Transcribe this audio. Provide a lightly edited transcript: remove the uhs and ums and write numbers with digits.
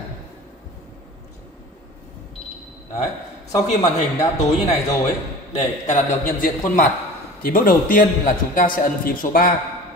Đấy, sau khi màn hình đã tối như này rồi, để cài đặt được nhận diện khuôn mặt thì bước đầu tiên là chúng ta sẽ ấn phím số 3.